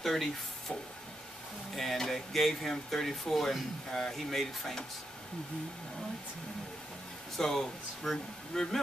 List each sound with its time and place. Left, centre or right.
0.0 s speech: centre
1.8 s speech: centre
7.3 s speech: centre